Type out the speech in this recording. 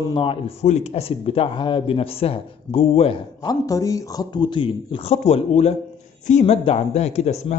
ال folic acid بتاعها بنفسها جواها عن طريق خطوتين. الخطوة الأولى في مادة عندها كده اسمها.